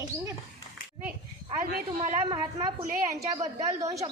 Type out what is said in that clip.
आज मी तुम्हाला महात्मा फुले यांच्याबद्दल दोन शब्द.